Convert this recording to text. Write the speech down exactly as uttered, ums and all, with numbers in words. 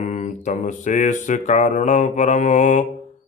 तम शेष कारणव परमो।